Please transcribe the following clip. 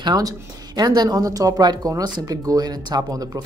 Account, and then on the top right corner, simply go ahead and tap on the